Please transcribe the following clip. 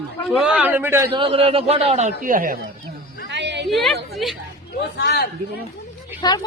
ও আমি মিডিয়া গোটা গোটা কি আছে আমার? স্যার।